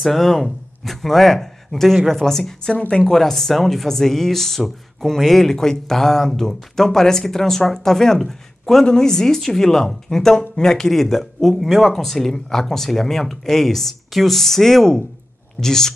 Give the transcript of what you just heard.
Não é? Não tem gente que vai falar assim, você não tem coração de fazer isso com ele, coitado. Então parece que transforma, tá vendo? Quando não existe vilão. Então, minha querida, o meu aconselhamento é esse, que o seu discurso